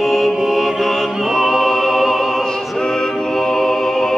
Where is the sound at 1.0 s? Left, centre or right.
Centre.